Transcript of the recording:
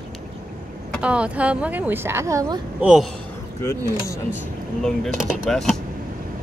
Ồ, thơm quá, cái mùi sả thơm quá. Oh goodness, and look, this is the best.